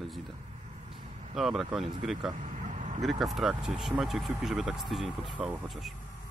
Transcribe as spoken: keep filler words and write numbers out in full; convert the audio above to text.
Zidę. Dobra, koniec. Gryka. Gryka w trakcie. Trzymajcie kciuki, żeby tak z tydzień potrwało chociaż.